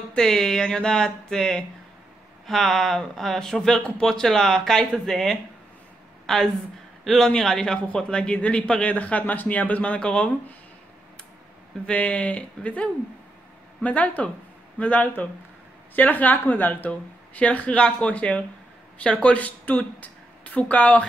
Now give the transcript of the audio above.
אני יודעת, השובר קופות של הקיץ הזה, אז לא נראה לי שאנחנו יכולות להגיד, להיפרד אחת מהשנייה בזמן הקרוב. וזהו, מזל טוב, מזל טוב. שיהיה לך רק מזל טוב, שיהיה לך רק אושר, שעל כל שטות, תפוקה או